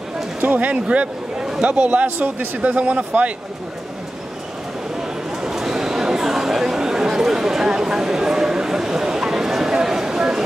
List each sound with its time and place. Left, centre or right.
0.4 s speech: right
1.4 s a man's voice: centre
1.7 s speech: right
5.4 s a sound: centre